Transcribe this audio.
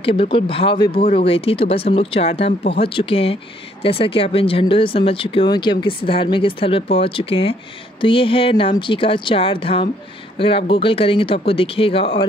के बिल्कुल भाव विभोर हो गई थी। तो बस हम लोग चार धाम पहुंच चुके हैं। जैसा कि आप इन झंडों से समझ चुके हो कि हम किस धार्मिक स्थल पर पहुंच चुके हैं। तो ये है नामची का चार धाम। अगर आप गूगल करेंगे तो आपको दिखेगा। और